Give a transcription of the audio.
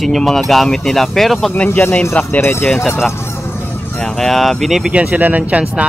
Yung mga gamit nila. Pero pag nandyan na yung truck, diretso yan sa truck. Ayan, kaya binibigyan sila ng chance na.